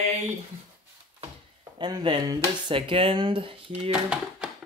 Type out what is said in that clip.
And then the second here.